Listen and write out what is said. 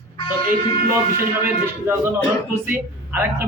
তো এই দিকগুলো বিশেষভাবে দৃষ্টি দেওয়ার জন্য অনুরোধ করছি। আরেকটা।